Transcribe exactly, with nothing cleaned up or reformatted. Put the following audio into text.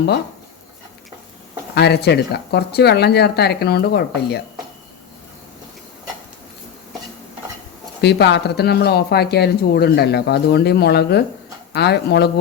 അരച്ചെടുക്കുക. കുറച്ച് വെള്ളം ചേർത്ത് അരക്കണോണ്ട് കുഴപ്പമില്ല. ഇപ്പോൾ ഈ പാത്രത്തിന് നമ്മൾ ഓഫാക്കിയാലും ചൂടുണ്ടല്ലോ, അപ്പോൾ അതുകൊണ്ട് ഈ മുളക് ആ മുളക്.